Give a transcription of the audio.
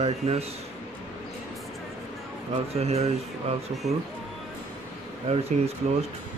Brightness also here is also full. Everything is closed.